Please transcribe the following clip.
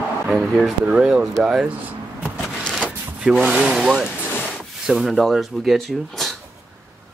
And here's the rails, guys. If you're wondering what $700 will get you.